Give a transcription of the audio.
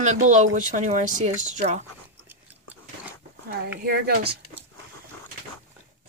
Comment below which one you want to see us draw. Alright, here it goes.